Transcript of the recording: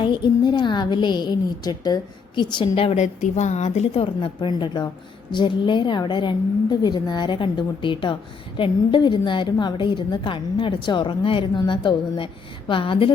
ഇന്ന് രാവിലെ എണീറ്റിട്ട് കിച്ചന്റെ അവിടെ എത്തി വാതിൽ തുറന്നപ്പോഴുണ്ടല്ലോ, ജല്ലേര അവിടെ രണ്ട് വിരുന്നുകാരെ കണ്ടുമുട്ടിട്ടോ. രണ്ട് വിരുന്നുകാരും അവിടെ ഇരുന്ന് കണ്ണടച്ച് ഉറങ്ങായിരുന്നു എന്നാണ് തോന്നുന്നത്. വാതിൽ